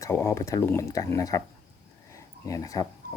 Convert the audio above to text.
เขาอ้อพัทลุงเหมือนกันนะครับ เนี่ยนะครับ